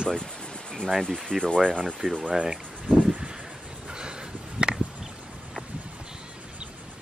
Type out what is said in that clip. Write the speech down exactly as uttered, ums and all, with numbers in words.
It's like ninety feet away, a hundred feet away.